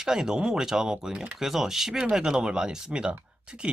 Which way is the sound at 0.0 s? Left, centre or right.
Centre.